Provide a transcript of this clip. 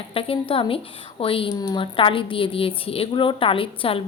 একটা কিন্তু আমি ওই টালি দিয়ে দিয়েছি। এগুলো টালির চাল।